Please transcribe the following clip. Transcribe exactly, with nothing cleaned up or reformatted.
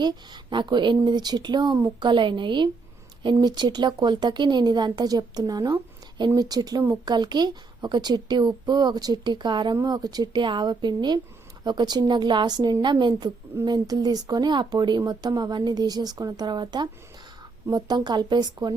నాకు ఎనిమిది చిట్లు ముక్కలు అయినాయి. ఎనిమిది చిట్ల కొలతకి నేను ఇదంతా చెప్తున్నాను. ఎనిమిది చిట్లు ముక్కలకి ఒక చిట్టి ఉప్పు, ఒక చిట్టి కారము, ఒక చిట్టి ఆవపిండి, ఒక చిన్న గ్లాస్ నిండా మెంతు మెంతులు తీసుకొని ఆ పొడి మొత్తం అవన్నీ తీసేసుకున్న తర్వాత మొత్తం కలిపేసుకొని.